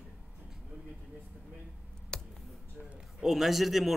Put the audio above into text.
Нөлге теңестірмей, бірінші. Ол мына жерде.